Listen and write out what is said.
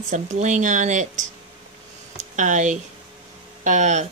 Some bling on it. I